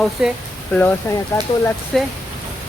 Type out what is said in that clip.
આવશે, પ્લસ અહીંયા કાંટો લાગશે.